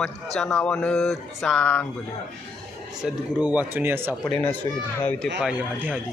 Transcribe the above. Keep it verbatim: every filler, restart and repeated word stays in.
च्या नावानं चांग भले. सद्गुरू वाचून या सापडेना सोय, धरावे ते पायी आधी आधी.